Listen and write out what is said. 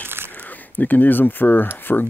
You can use them for